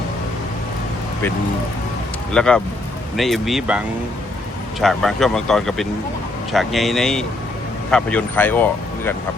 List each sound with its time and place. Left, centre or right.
2.3 s speech: centre